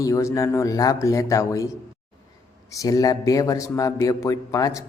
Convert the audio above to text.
યોજનાનો લાભ લેતા હોય, છેલ્લા 2 વર્ષમાં 2.5.